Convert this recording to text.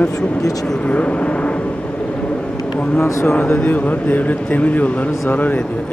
Çok geç geliyor. Ondan sonra da diyorlar devlet demiryolları zarar ediyor.